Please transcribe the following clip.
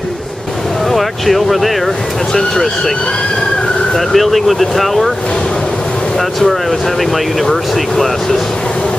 Oh, actually over there, that's interesting. That building with the tower, that's where I was having my university classes.